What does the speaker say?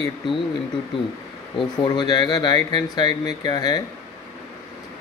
ये 2 इंटू 2 वो 4 हो जाएगा। Right hand side में क्या है?